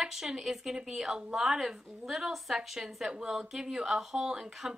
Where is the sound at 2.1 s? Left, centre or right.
Centre.